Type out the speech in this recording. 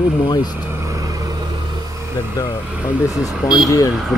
Moist that all this is spongy and full.